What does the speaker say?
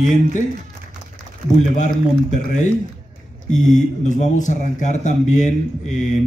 Oriente, Boulevard Monterrey, y nos vamos a arrancar también en